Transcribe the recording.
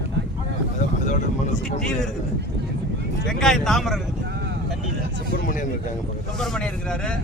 அதோட தீவு இருக்குது, வெங்காய தாமரை இருக்குது தண்ணியில். சுப்பிரமணியன் இருக்காங்க பக்கத்துல. சுப்பிரமணியன் இருக்கிறாரு.